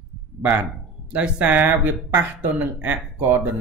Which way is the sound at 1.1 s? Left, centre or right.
Right.